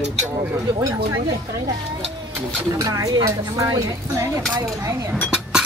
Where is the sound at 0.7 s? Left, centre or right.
Right.